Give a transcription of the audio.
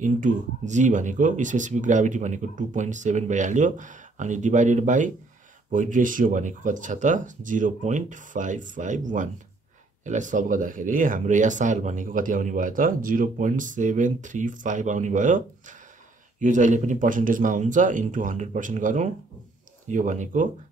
Into जी भनेको specific gravity भनेको 2.7 भइहाल्यो, अनि divided by void ratio भनेको कति छ त 0.551। यसलाई सल्भ गर्दाखेरि हाम्रो एसआर भनेको कति आउने भयो त 0.735 आउने भयो। यो जहिले पनि पर्सेन्टेजमा हुन्छ, इन्टु 100% गरौँ, यो भनेको।